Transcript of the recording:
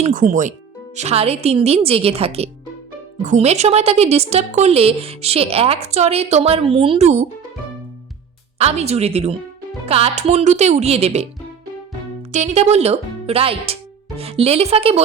ঘুমোয়, 3.5 দিন জেগে থাকে। ঘুমের সময় তাকে ডিস্টার্ব করলে সে এক চড়ে তোমার মুন্ডু, আমি জুড়ে দিলুম, কাঠমুন্ডুতে উড়িয়ে দেবে। টেনিদা বলল, রাইট। লেলেফাকে।